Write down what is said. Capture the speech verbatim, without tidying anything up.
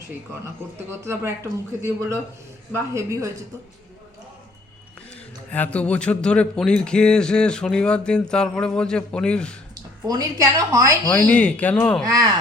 সেই করো না করতে করতে তারপর একটা মুখে দিয়ে বললো, বা হেভি হয়েছে তো। এত বছর ধরে পনির খেয়ে এসে শনিবার দিন তারপরে বলছে পনির পনির কেন হয়নি? হয়নি কেন? হ্যাঁ।